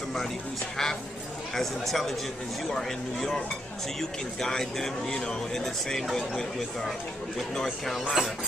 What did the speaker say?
Somebody who's half as intelligent as you are in New York, so you can guide them, you know, and the same with North Carolina.